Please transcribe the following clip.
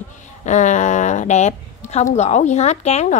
Đẹp, không gỗ gì hết, cán đồ.